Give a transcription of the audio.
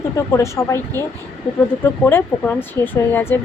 দুটো করে সবাইকে দুটো দুটো করে প্রোগ্রাম শেষ হয়ে গেছে।